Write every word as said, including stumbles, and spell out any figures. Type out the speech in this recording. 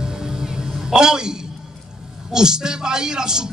Hoy usted va a ir a su